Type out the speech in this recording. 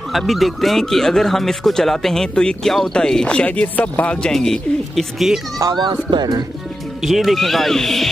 अभी देखते हैं कि अगर हम इसको चलाते हैं तो ये क्या होता है। शायद ये सब भाग जाएंगे इसकी आवाज़ पर। ये देखें गाइस।